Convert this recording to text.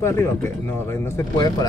Para arriba, ¿o qué? No, a ver, no se puede para.